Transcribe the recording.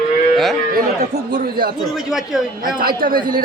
হ্যাঁ? এই লোকটা খুব গরু যে আছে। চারটা বেশি।